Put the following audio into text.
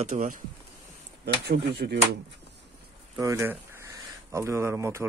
Var. Ben çok üzülüyorum. Böyle alıyorlar motor.